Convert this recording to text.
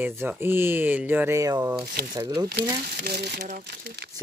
Gli Oreo senza glutine. Gli Oreo tarocchi.